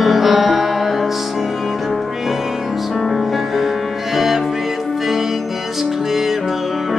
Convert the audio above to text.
I see the breeze. Everything is clearer.